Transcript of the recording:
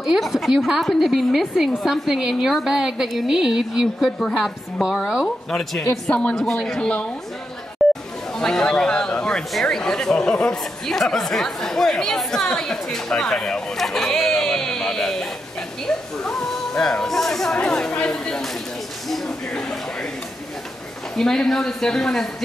If you happen to be missing something in your bag that you need, you could perhaps borrow. Not a chance. If someone's willing to loan. Oh my God, Kyle, you're very good at this. You two are awesome. Give me a smile, you two. Come on. I kind of elbowed you a little bit. That might have been my bad. Thank you. Yeah, it was. You might have noticed everyone has